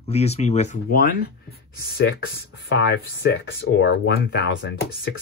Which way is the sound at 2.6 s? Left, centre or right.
Left.